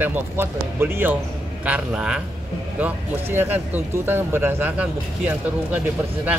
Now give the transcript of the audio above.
Of court beliau, karena mestinya kan tuntutan berdasarkan bukti yang terungkap di persidangan.